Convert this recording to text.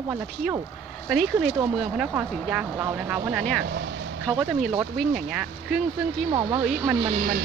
วันละเที่ยว แต่นี่คือในตัวเมืองพระนครศรีอยุธยาของเรานะคะ เพราะฉะนั้นเนี่ย เขาก็จะมีรถวิ่งอย่างเงี้ยซึ่งกี้มองว่าเฮ้ยมัน